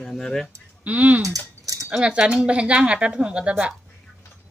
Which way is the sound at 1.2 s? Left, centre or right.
Right.